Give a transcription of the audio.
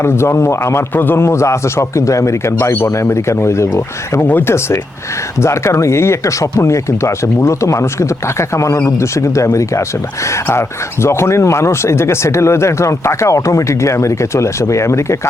জন্ম, আমার প্রজন্ম যা আছে সব কিন্তু American, by born American হয়ে যাব এবং হইতেছে। যার কারণে এই একটা স্বপ্ন নিয়ে কিন্তু আসে। মূলত মানুষ কিন্তু টাকা কামানোর উদ্দেশ্যে কিন্তু আমেরিকা আসে না। আর যখনই মানুষ এই জায়গায় সেটেল হয়ে যায়, তখন টাকা অটোমেটিকলি আমেরিকায় চলে আসে। ভাই, আমেরিকায়।